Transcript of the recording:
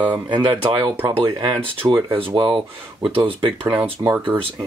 And that dial probably adds to it as well with those big pronounced markers.